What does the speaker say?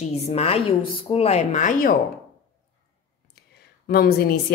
X maiúscula é maior. Vamos iniciar.